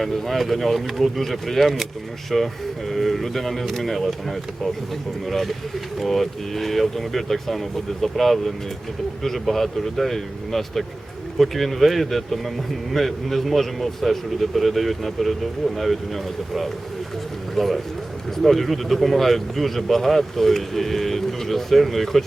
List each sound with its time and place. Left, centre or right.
0.0 s speech: centre
17.5 s a man's voice: centre